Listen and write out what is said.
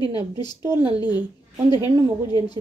ಬ್ರಿಸ್ಟೋಲ್ನಲ್ಲಿ ಒಂದು ಹೆಣ್ಣು ಮಗು ಜನಿಸಿತು.